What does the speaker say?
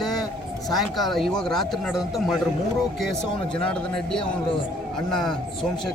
ಸಾಯಂಕಾಲ ಇವಾಗ ರಾತ್ರಿ ನಡೆದಂಥ ಮರ್ಡರ್ ಮೂರು ಕೇಸು ಅವನು ಜನಾರ್ದನ್ ರೆಡ್ಡಿ, ಅವನು ಅಣ್ಣ ಸೋಮಶೇಖರ್.